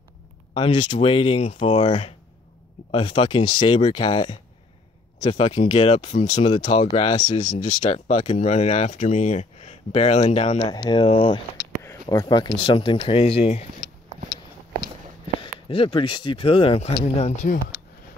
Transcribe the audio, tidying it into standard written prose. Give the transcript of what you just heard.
I'm just waiting for a fucking sabercat to fucking get up from some of the tall grasses and just start fucking running after me or barreling down that hill or fucking something crazy. This is a pretty steep hill that I'm climbing down too.